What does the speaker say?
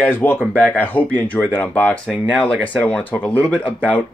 Guys, welcome back. I hope you enjoyed that unboxing. Now, like I said, I want to talk a little bit about